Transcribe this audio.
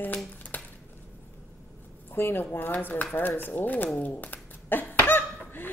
Queen of Wands reverse. Ooh.